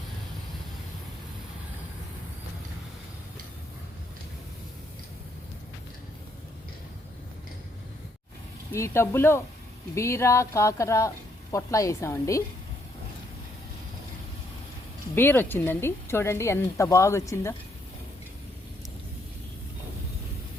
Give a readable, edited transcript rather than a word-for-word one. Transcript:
ఈ టబ్బులో బీర, కాకర, పొట్ల వేసామండి. బీర వచ్చిందండి, చూడండి ఎంత బాగా వచ్చిందో.